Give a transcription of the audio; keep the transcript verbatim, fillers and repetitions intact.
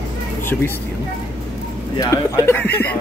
Should we steal? Yeah, I, I, I saw.